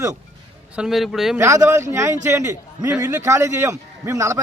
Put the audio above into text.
అసలు మీరు ఇప్పుడు ఏం పేదవాళ్ళకి న్యాయం చేయండి. మేము ఇల్లు ఖాళీ చేయం. మేము 40.